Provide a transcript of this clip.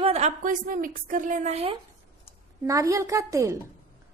बाद आपको इसमें मिक्स कर लेना है नारियल का तेल।